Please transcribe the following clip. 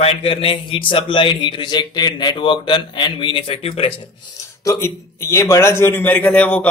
Find करने हैं, heat supplied, heat rejected, net work done and mean effective pressure. तो ये बड़ा जो न्यूमेरिकल है वो।